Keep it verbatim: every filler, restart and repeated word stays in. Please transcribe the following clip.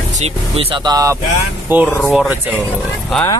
Sip wisata Purworejo. Ah.